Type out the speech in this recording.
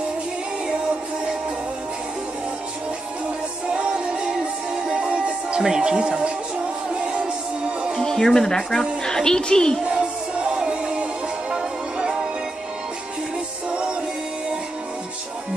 So many G songs. Do you hear him in the background? E.T.!